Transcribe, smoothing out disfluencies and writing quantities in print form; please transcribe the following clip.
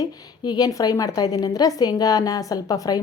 ಈಗೇನು ಫ್ರೈ ಮಾಡ್ತಾಯಿದ್ದೀನಿ ಅಂದ್ರೆ ಶೇಂಗಾನ ಸ್ವಲ್ಪ ಫ್ರೈ.